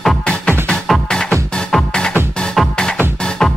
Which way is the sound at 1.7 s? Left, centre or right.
Centre.